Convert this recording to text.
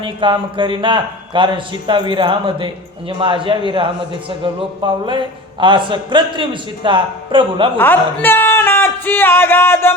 काम करीना, कारण सीता विरहामध्ये म्हणजे माझ्या विरहामध्ये सगळं लोप पावलंय, असं कृत्रिम सीता प्रभूला बोलू लागली. अज्ञानाची आगाध.